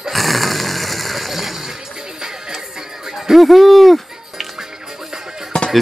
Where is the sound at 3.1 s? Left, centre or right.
Centre.